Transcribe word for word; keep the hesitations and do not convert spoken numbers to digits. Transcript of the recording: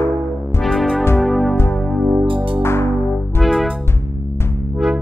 (no speech)